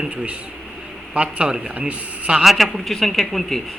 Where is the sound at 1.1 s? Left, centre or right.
Right.